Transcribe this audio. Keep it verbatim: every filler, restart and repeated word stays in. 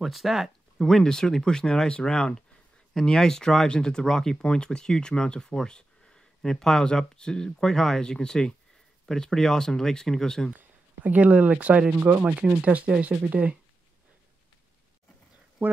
What's that? The wind is certainly pushing that ice around, and the ice drives into the rocky points with huge amounts of force, and it piles up quite high, as you can see. But it's pretty awesome. The lake's gonna go soon. I get a little excited and go out in my canoe and test the ice every day. What